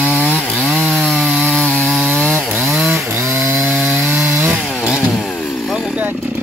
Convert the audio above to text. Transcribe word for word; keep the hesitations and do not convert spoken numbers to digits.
Vâng, ok.